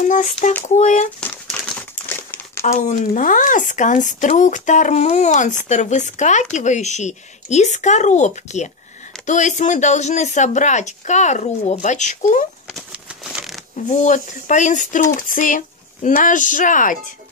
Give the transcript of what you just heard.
У нас такое? А у нас конструктор-монстр, выскакивающий из коробки. То есть мы должны собрать коробочку, вот, по инструкции, нажать.